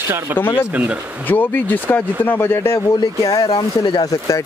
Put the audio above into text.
तो मतलब जो भी जिसका जितना बजट है वो लेके आए, आराम से ले जा सकता है।